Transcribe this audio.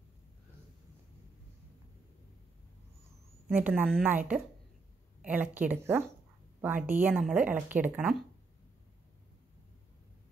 എന്നിട്ട് നന്നായിട്ട് ഇളക്കിയെടുക്കുക. അപ്പോൾ അടിയെ നമ്മൾ ഇളക്കിയെടുക്കണം.